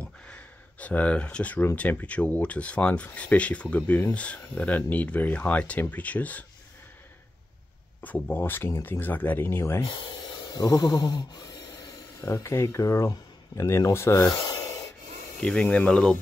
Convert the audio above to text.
So just room temperature water is fine, especially for gaboons. They don't need very high temperatures for basking and things like that anyway. Oh, okay, girl. And then also giving them a little